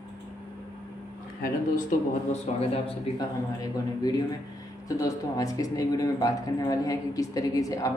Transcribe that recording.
Hello दोस्तों, बहुत बहुत स्वागत है आप सभी का हमारे एक और नए वीडियो में। तो दोस्तों आज के इस नई वीडियो में बात करने वाले हैं कि किस तरीके से आप।